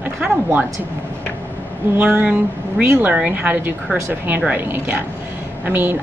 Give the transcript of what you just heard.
I kind of want to relearn how to do cursive handwriting again. I mean,